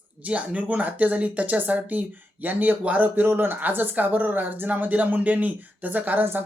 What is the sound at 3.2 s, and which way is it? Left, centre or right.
Speech, right.